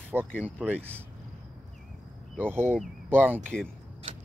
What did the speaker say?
Fucking place. The whole banking.